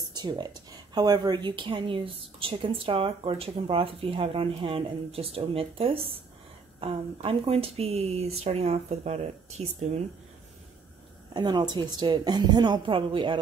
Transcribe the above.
To it. However, you can use chicken stock or chicken broth if you have it on hand and just omit this. I'm going to be starting off with about a teaspoon, and then I'll taste it, and then I'll probably add